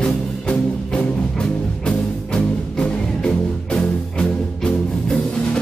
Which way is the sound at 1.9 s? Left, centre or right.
Centre.